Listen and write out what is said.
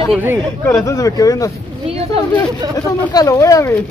Por fin, corazón se me quedó viendo así. Sí, yo también. Eso nunca lo voy a ver.